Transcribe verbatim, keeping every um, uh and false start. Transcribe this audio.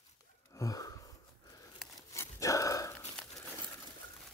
어. 자.